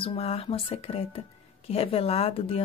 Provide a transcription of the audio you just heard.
Uma arma secreta que, revelado diante